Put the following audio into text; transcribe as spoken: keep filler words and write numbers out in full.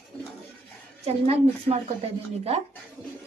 ಚೆನ್ನಾಗಿ ಮಿಕ್ಸ್ ಮಾಡ್ಕೊತಾ ಇದ್ದೀನಿ ಈಗ.